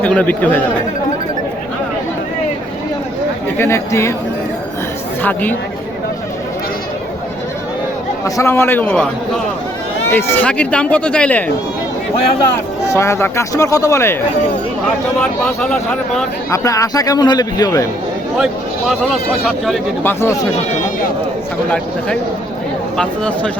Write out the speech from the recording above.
এগুলো বিক্রি হয়ে যাবে। এখানে একটি ছাগি। আসসালামু আলাইকুম বাবা, এই ছাগির দাম কত চাইলেন? 6000। 6000। কাস্টমার কত বলে? কাস্টমার 5000, 5.5। আপনার আশা কেমন হলে বিক্রি হবে? ওই 5600-700 হলে দিয়ে দেবো। 5600-700 না? ছাগল আরেকটু দেখাই। 5600।